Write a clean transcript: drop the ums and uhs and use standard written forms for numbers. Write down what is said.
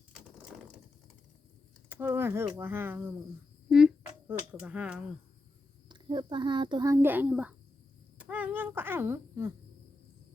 เฮ้ยเฮ้ยว่าห้ามึง หืม เฮ้ยก็ว่าห้ามึง เหือปลาหาตัวหางแดงบ่ ห้ายังก็เอา